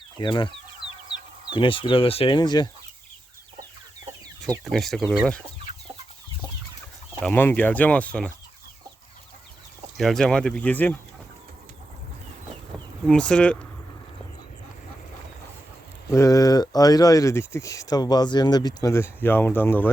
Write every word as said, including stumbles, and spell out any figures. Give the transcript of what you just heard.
Yana güneş biraz aşağı inince çok güneşte kalıyorlar. Tamam, geleceğim az sonra. Geleceğim, hadi bir gezeyim. Mısırı e, ayrı ayrı diktik. Tabi bazı yerinde bitmedi yağmurdan dolayı.